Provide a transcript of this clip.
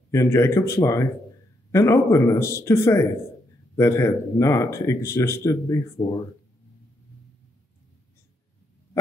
In Jacob's life an openness to faith that had not existed before.